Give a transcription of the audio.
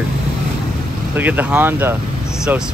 Look at the Honda. So